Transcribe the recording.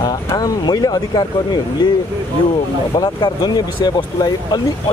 आम महिला अधिकार कर्मीहरूले यो बलात्कारजन्य विषयवस्तुलाई अलि।